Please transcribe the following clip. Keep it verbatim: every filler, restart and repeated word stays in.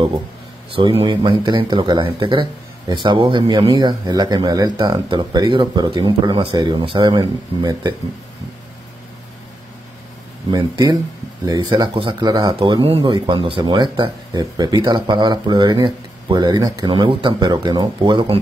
Loco. Soy muy más inteligente de lo que la gente cree. Esa voz es mi amiga, es la que me alerta ante los peligros, pero tiene un problema serio. No sabe mentir, le dice las cosas claras a todo el mundo y cuando se molesta, eh, pepita las palabras pueblerinas, pueblerinas que no me gustan, pero que no puedo controlar.